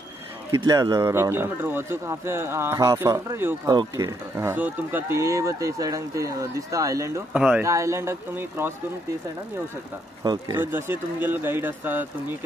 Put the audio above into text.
कितले आसा round? Kilometre वचूक half kilometre, येवक half kilometre. सो तुमकां ते सायडान ते दिसता आयलंड, त्या आयलंडाक तुमी क्रॉस करून ते सायडान येवं शकता. सो जशे तुमगेलो गायड आसता तुमी.